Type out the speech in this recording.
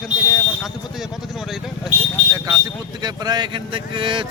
এখান থেকে আমার কাশীপুর থেকে কত কিলোমিটার এটা? কাশীপুর থেকে প্রায় এখান থেকে